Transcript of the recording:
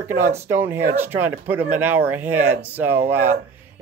Working on Stonehenge, trying to put them an hour ahead. So.